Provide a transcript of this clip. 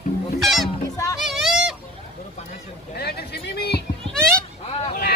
Bisa. Ayo si Mimi.